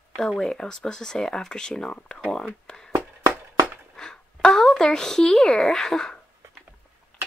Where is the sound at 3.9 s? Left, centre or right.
Centre.